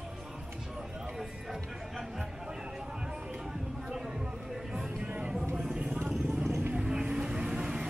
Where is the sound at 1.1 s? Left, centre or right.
Centre.